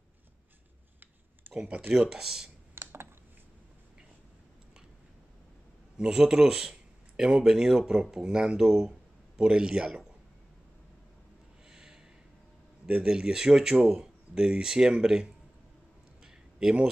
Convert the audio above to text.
Compatriotas, nosotros hemos venido propugnando por el diálogo. Desde el 18 de diciembre hemos